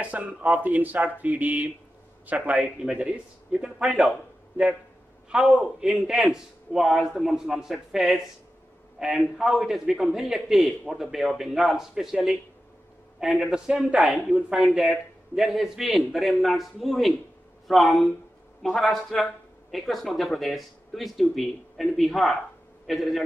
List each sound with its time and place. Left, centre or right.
0.3 s a man's voice: centre
5.3 s a man's voice: centre